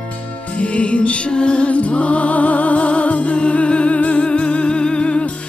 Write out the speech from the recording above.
Ancient Mother.